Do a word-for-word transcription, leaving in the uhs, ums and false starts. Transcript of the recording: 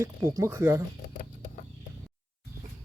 ปลูกมะเขือครับ